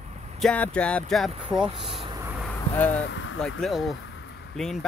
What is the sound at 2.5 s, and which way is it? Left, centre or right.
Speech, centre.